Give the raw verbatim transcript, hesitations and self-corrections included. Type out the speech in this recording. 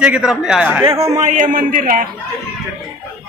की तरफ ले आया है। देखो माँ ये मंदिर रहा।